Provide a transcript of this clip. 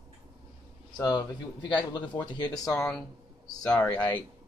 So if you guys were looking forward to hear the song, sorry, I